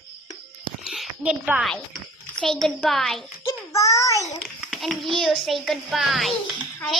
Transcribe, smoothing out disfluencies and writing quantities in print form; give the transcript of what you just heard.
Goodbye. Say goodbye. Goodbye. And you say goodbye.